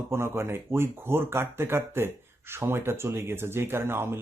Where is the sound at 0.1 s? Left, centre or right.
Right.